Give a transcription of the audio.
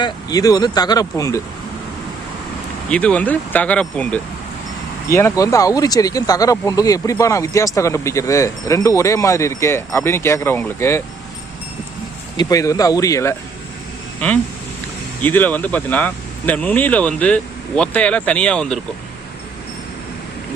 இது வந்து தகரப்பூண்டு. இது வந்து தகரப்பூண்டு. எனக்கு வந்து அவுரி செடிக்கும் தகரப்பூண்டுக்கும் எப்படிப்பா நான் வித்தியாசத்தை கண்டுபிடிக்கிறது, ரெண்டும் ஒரே மாதிரி இருக்கே அப்படின்னு கேட்குறவங்களுக்கு, இப்போ இது வந்து அவுரி இலை. இதில் வந்து பார்த்தீங்கன்னா இந்த நுனியில் வந்து ஒத்த இலை தனியாக வந்திருக்கும்.